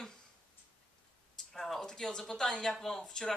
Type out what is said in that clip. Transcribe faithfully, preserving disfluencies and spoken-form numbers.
Отаке от запитання, як вам вчора.